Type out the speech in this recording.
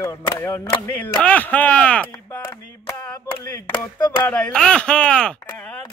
নয়ন নীলা। আহা! নিবা নিবা বলি গোত বাড়াইলা। আহা!